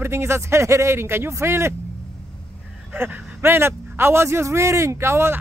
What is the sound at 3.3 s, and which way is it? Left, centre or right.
Speech, right.